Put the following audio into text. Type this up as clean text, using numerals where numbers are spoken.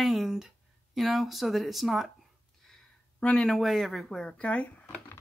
You know, so that it's not running away everywhere, okay?